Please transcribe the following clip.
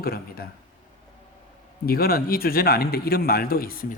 그럽니다. 이거는 이 주제는 아닌데 이런 말도 있습니다.